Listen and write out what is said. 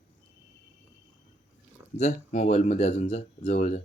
जा मोबाईलमध्ये अजून जा, जवळ जा.